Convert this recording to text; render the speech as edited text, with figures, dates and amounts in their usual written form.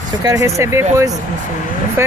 Se eu quero receber coisa.